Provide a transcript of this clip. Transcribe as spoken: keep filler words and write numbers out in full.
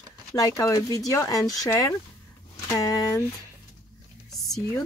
Like our video and share, and see you.